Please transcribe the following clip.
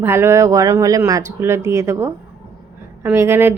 ভালোভাবে গরম হলে মাছগুলো দিয়ে দেবো। আমি এখানে।